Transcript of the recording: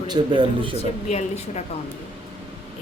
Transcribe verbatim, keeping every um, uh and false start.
হচ্ছে বিয়াল্লিশশো টাকা। বিয়াল্লিশশো টাকা অনলি।